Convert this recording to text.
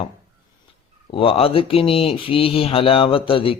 വഅദ്കിനി ഫീഹി ഹലാവത്ത.